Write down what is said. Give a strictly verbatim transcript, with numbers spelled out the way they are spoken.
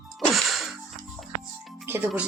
উফ, খেতে বসে।